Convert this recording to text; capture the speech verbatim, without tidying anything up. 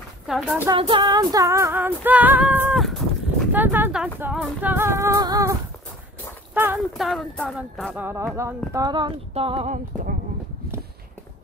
딴딴딴딴딴딴 딴딴딴딴딴 딴따란 따란 따라란 따란 딴.